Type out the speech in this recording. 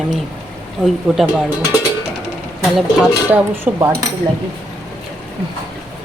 আমি ওটা বাড়বো, তাহলে ভাতটা অবশ্য বাড়তে লাগে।